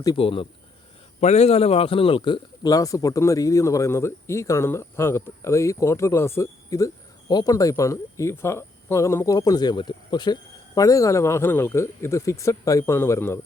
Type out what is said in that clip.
പൊട്ടിപ്പോകുന്നത്. പഴയകാല വാഹനങ്ങൾക്ക് ഗ്ലാസ് പൊട്ടുന്ന രീതി എന്ന് പറയുന്നത് ഈ കാണുന്ന ഭാഗത്ത്, അതായത് ഈ ക്വാർട്ടർ ഗ്ലാസ് ഇത് ഓപ്പൺ ടൈപ്പാണ്. ഈ ഭാഗം നമുക്ക് ഓപ്പൺ ചെയ്യാൻ പറ്റും. പക്ഷേ പഴയകാല വാഹനങ്ങൾക്ക് ഇത് ഫിക്സഡ് ടൈപ്പാണ് വരുന്നത്.